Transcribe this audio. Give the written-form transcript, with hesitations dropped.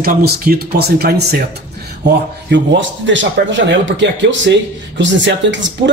Entrar mosquito, possa entrar inseto. Ó, eu gosto de deixar perto da janela, porque aqui eu sei que os insetos entram por